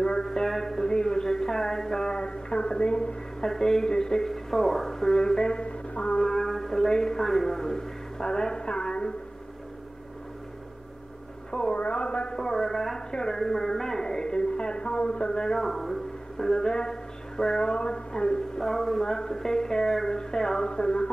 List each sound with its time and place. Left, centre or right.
0.0 s a sound: left
3.3 s a man's voice: centre
4.3 s speech: centre; by 5.6 s left
5.6 s music: left
6.2 s a man's voice: centre; by 9.1 s left
11.5 s speech: left
12.5 s a man's voice: centre
15.6 s a man's voice: centre
16.3 s speech: centre
18.6 s a man's voice: centre; by 21.1 s left